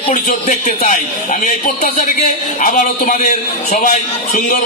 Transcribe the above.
পরিচয় দেখতে চাই। আমি এই প্রত্যাশা রেখে আবারও তোমাদের সবাই সুন্দর।